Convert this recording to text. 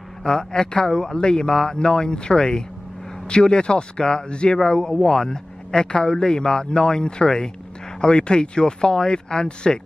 Echo Lima 93. Juliet Oscar 01 Echo Lima 93. I repeat, you are 5 and 6.